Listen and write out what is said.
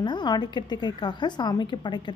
ஆடிக்கிருத்திகைக்காக சாமிக்கு படைக்கிறது.